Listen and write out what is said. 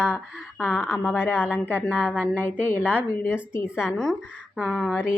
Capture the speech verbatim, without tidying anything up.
అమ్మవారి అలంకరణ అవన్నీ అయితే ఇలా వీడియోస్ తీశాను.